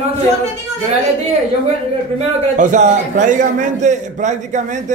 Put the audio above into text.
Yo ya les dije, yo fui el primero que les O sea, prácticamente.